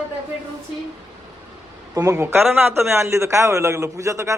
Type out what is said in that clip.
पेट्रोलची. पण मग करा ना आता, नाही आणली तर काय व्हायला लागलं? पूजा तर करा.